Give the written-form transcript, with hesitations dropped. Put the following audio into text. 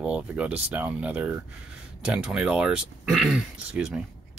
If it goes down another $10, $20, excuse me.